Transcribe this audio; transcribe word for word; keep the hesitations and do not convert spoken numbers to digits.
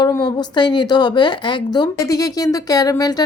গরম অবস্থায় নিতে হবে একদম। এদিকে কিন্তু ক্যারামেলটা।